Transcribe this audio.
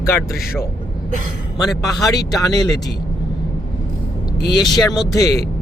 দৃশ্য, মানে পাহাড়ি টানেল এটি। এই এশিয়ার মধ্যে।